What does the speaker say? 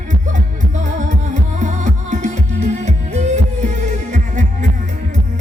คงบ่มี น่ารักน่า